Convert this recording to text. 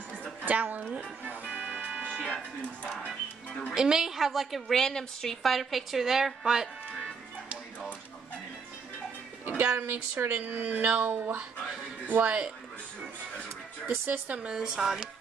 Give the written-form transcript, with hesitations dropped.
Download it. It may have like a random Street Fighter picture there, but you gotta make sure to know what the system is on.